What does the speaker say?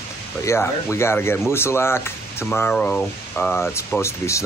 But yeah, we got to get Moosilauke tomorrow. It's supposed to be snow.